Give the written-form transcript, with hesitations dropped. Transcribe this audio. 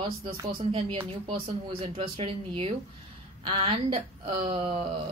This person can be a new person who is interested in you, and